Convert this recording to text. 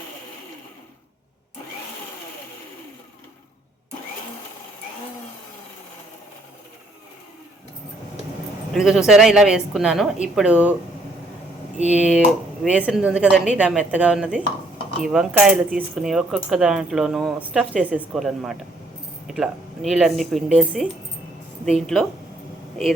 ఇదిగో చూసారా, ఇలా వేసుకున్నాను. ఇప్పుడు ఈ వేసింది ఉంది కదండి, ఇలా మెత్తగా ఉన్నది. ఈ వంకాయలు తీసుకుని ఒక్కొక్క దాంట్లోనూ స్టఫ్ చేసేసుకోవాలన్నమాట. ఇట్లా నీళ్ళన్నీ పిండేసి దీంట్లో.